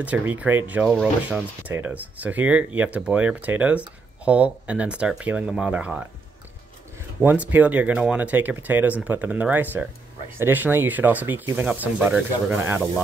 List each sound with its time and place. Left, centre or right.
0.0 s speech: centre
7.2 s speech: centre